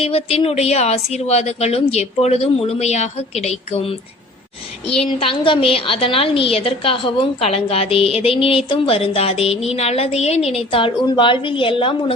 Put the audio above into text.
தெய்வத்தினுடைய ஆசீர்வாதங்களும் எப்பொழுதும் முழுமையாக கிடைக்கும். என் தங்கமே, அதனால் நீ எதற்காகவும் கலங்காதே, எதை நினைத்தும் வருந்தாதே. நீ நல்லதையே நினைத்தால் உன் வாழ்வில் எல்லாம் உனக்கு.